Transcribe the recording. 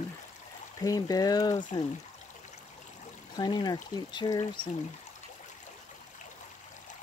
Paying bills and planning our futures and.